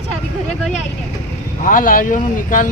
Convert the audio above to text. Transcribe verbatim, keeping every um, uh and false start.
છે આવી ઘરે ઘરે આવીને. આ લારીઓનો નિકાલ.